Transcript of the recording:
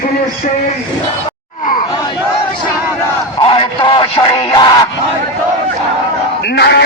ফিলিস্তিন। হয়তো শরিয়া।